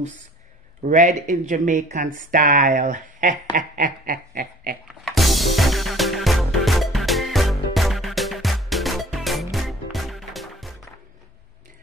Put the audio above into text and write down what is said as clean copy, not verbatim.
Read in Jamaican style.